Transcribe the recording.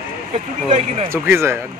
हे चुकीचं आहे की नाही? चुकीचं आहे.